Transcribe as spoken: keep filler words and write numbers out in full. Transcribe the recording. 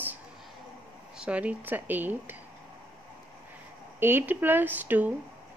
Sorry, it's a eight. eight plus two.